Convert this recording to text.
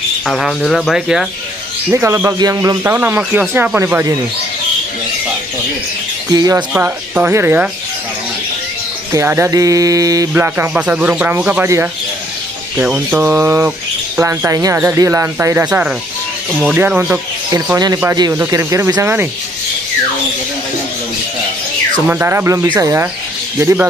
Alhamdulillah baik ya. Ini kalau bagi yang belum tahu nama kiosnya apa nih Pak Haji nih? Kios Pak Tohir. Kios Pak Tohir ya. Oke, ada di belakang Pasar Burung Pramuka Pak Haji ya. Oke, untuk lantainya ada di lantai dasar. Kemudian untuk infonya nih Pak Haji, untuk kirim-kirim bisa nggak nih? Kirim-kirim kayaknya belum bisa. Sementara belum bisa ya. Jadi bagi